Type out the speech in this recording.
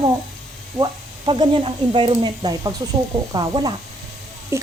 Mo, pag ganyan ang environment, dai, pag susuko ka, wala.